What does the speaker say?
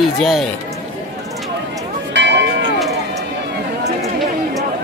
जय।